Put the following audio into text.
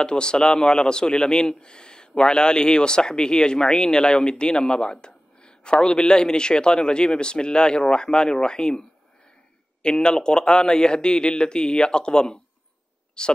والسلام على رسول الأمين وعلى آله وصحبه أجمعين إلى يوم الدين، أما بعد، فأعوذ بالله من الشيطان الرجيم، بسم الله الرحمن الرحيم۔ إن القرآن يهدي للتي هي أقوم۔